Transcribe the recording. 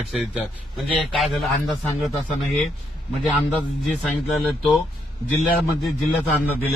लक्षात येतं. म्हणजे काय झालं, अंदाज सांगत असताना हे म्हणजे अंदाज जे सांगितलेला आहे तो जिल्ह्यामध्ये जिल्ह्याचा अंदाज दिलेला.